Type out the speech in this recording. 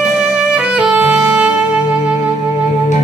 (no speech)